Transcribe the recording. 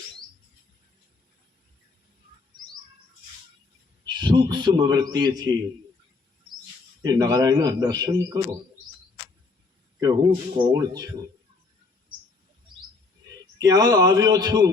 સૂક્ષ્મ વૃત્તિથી એ નારાયણના દર્શન કરો કે હું કોણ છું, ક્યાં આવ્યો છું.